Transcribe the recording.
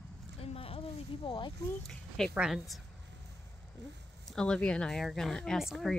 And my elderly people like me? Hey friends. Olivia and I are gonna ask for